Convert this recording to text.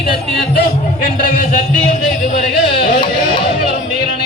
தத்தினத்தும் என்றவே சத்தியம் செய்து வருக. வீரனை.